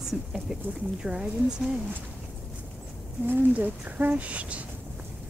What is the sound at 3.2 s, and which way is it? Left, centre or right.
Speech, right.